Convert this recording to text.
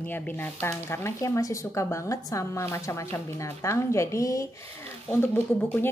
Dunia binatang, karena Kia masih suka banget sama macam-macam binatang. Jadi untuk buku-bukunya.